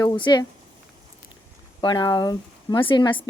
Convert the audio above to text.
એવું છે. પણ મશીનમાં.